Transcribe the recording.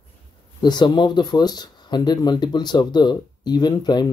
The sum of the first 100 multiples of the even prime